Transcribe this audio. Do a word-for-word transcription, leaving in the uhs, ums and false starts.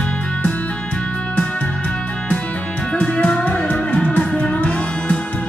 어서오세요. 여러분 행복하세요.